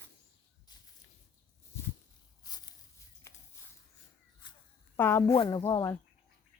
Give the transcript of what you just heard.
ปลาบ้วนนะพ่อมัน